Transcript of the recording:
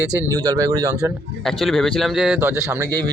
New Jalpaiguri junction. Actually ভেবেছিলাম যে দরজার সামনে গিয়েই।